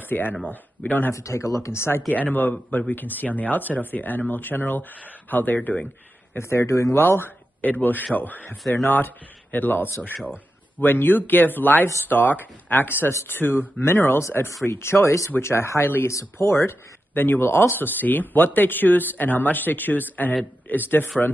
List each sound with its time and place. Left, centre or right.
0.0 s speech: left
1.1 s speech: left
2.0 s speech: left
6.3 s speech: left
16.1 s a man's voice: left